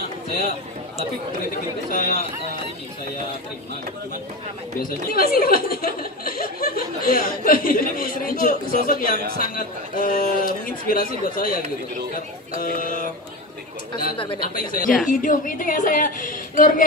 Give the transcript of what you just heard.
Saya tapi kritik-kritik saya terima gitu. Cuman biasanya ini masih Ya, jadi Bu Sri itu sosok yang sangat menginspirasi buat saya gitu. Dan apa yang saya hidup itu yang saya luar biasa.